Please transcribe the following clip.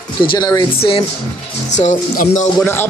to generate same. So I'm now going to